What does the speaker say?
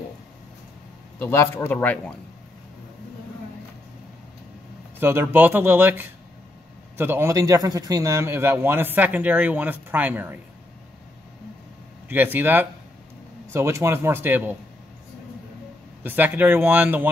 The left or the right one? So they're both allylic. So the only thing difference between them is that one is secondary, one is primary. Do you guys see that? So which one is more stable? The secondary one, the one